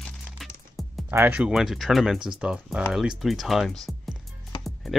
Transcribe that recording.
I actually went to tournaments and stuff at least 3 times. And